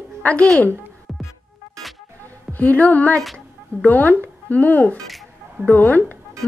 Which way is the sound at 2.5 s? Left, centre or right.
Left.